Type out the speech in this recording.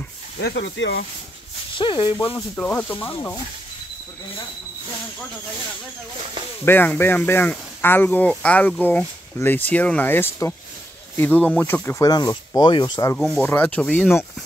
Eso lo tiro. Sí, bueno, si te lo vas a tomar, no. Porque mira, dejan cosas ahí en la mesa, güey. Vean, vean, vean. Algo le hicieron a esto. Y dudo mucho que fueran los pollos. Algún borracho vino.